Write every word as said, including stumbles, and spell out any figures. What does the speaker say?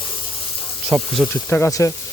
সব কিছু ঠিকঠাক আছে।